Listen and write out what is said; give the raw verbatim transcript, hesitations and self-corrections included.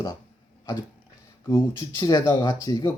아주 그 주치에다가 같이 이거.